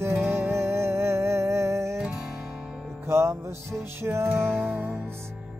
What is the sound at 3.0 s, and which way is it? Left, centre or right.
Music, right.